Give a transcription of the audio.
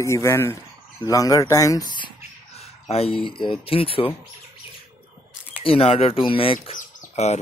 Even longer times, I think so, in order to make a